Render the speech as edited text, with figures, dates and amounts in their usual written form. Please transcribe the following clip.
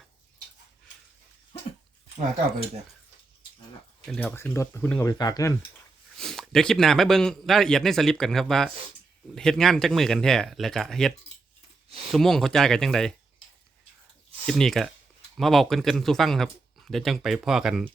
มาเก้าไปเลย ไปแล้วไปขึ้นรถผู้หนึงเอาไปฝากเงิน เดี๋ยวคลิปหน้าไปเบิ่งรายละเอียดในสลิปกันครับว่าเฮ็ดงานจักมื้อกันแท้แล้วก็เฮ็ด ชั่วโมงเขาจ่ายกันจั่งใด คลิปนี้ก็มาเว้ากันๆสู่ฟังครับ เดี๋ยวจั่งไปพ้อกัน